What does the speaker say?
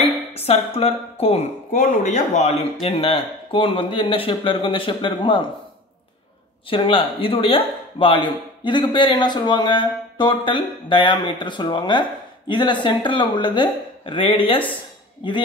Right circular cone, கோனுடைய volume என்ன? Cone வந்து என்ன ஷேப்ல இருக்கும்? இந்த ஷேப்ல இருக்குமா? சரிங்களா? இதுடைய வால்யூம். இதுக்கு பேர் என்ன சொல்லுவாங்க? டோட்டல் டயாமீட்டர் சொல்லுவாங்க. இதுல சென்டர்ல உள்ளது ரேடியஸ். இது.